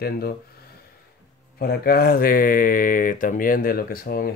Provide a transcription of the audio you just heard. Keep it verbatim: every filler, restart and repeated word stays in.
Nintendo. Por acá de también de lo que son.